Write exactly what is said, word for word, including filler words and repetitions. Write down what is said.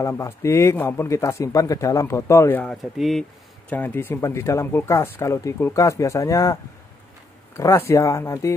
Dalam plastik maupun kita simpan ke dalam botol ya. Jadi jangan disimpan di dalam kulkas. Kalau di kulkas biasanya keras ya, nanti.